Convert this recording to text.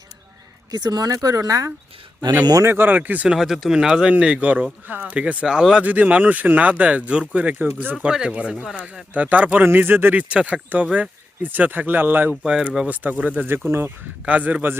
কিছু মনে করো না। মানে মনে করার কিছু না, হয়তো তুমি না জানলেই করো। ঠিক আছে, আল্লাহ যদি মানুষ না দেয়, জোর করে কেউ কিছু করতে পারে না। করা যায় না। তারপরে নিজেদের ইচ্ছা থাকতে হবে, ইচ্ছা থাকলে আল্লাহ উপায়ের ব্যবস্থা করে দেয় যে কোনো কাজের বা।